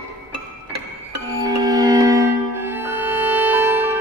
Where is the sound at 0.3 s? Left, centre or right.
Right.